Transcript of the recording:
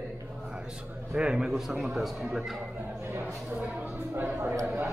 Ah, eso. A mí me gusta como te ves completo.